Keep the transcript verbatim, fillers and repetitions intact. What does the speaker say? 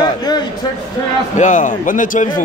Yeah, banethwa imvula.